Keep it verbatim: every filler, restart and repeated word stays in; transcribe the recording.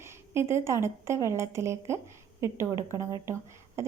ഇത് തണുത്ത വെള്ളത്തിലേക്ക് ഇട്ട് കൊടുക്കണം കേട്ടോ. അത്.